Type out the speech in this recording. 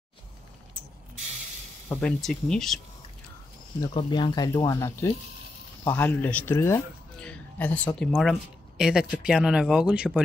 Po bëjmë çik mish. Ndërkohë Bianca luan aty. Po ha luleshtrydhe. Edhe sot i morëm edhe këtë pianon e vogël që po.